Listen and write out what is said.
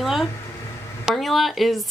Formula is